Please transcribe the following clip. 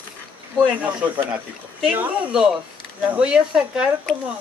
Bueno, No soy fanático. Tengo dos. Las voy a sacar como.